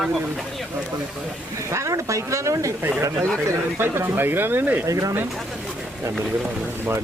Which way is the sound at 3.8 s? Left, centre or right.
Right.